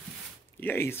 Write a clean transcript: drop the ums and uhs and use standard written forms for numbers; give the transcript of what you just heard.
E é isso.